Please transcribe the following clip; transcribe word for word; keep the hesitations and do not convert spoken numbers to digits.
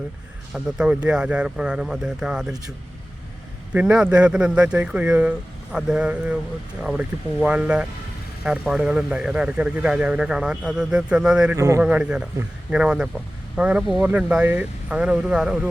അന്നത്തെ വലിയ ആചാരപ്രകാരം അദ്ദേഹത്തെ ആദരിച്ചു. പിന്നെ അദ്ദേഹത്തിന് എന്താ വെച്ചാൽ അദ്ദേഹം അവിടേക്ക് പോകാനുള്ള ഏർപ്പാടുകളുണ്ടായി. അത് ഇടയ്ക്കിടയ്ക്ക് രാജാവിനെ കാണാൻ, അത് ഇത് ചെന്നാൽ നേരിട്ട് മുഖം കാണിക്കാലോ ഇങ്ങനെ വന്നപ്പോൾ. അങ്ങനെ പോകലുണ്ടായി. അങ്ങനെ ഒരു കാലം ഒരു.